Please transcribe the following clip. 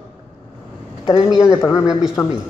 3 millones de personas me han visto a mí.